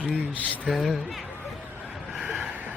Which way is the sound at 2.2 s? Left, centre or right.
Right.